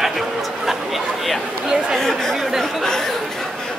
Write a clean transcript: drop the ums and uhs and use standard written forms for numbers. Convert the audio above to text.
Yes, I have reviewed.